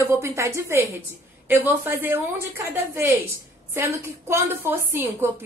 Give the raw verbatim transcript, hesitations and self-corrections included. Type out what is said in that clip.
Eu vou pintar de verde. Eu vou fazer um de cada vez, sendo que quando for cinco eu